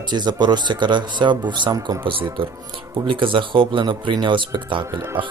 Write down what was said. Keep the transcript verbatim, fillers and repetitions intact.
Запорожця Карася був сам композитор. Публіка захоплено прийняла спектакль, а.